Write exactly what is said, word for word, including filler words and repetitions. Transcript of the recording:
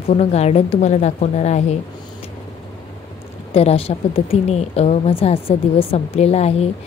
पूर्ण गार्डन तुम्हाला दाखवणार आहे. तर अशा पद्धतीने माझा आजचा दिवस संपलेला आहे.